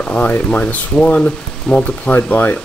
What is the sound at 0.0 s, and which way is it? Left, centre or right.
Speech, left.